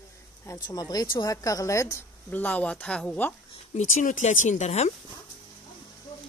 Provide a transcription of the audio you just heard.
هانتوما بغيتو هكا غليظ ب la ouate، ها هو 230 درهم.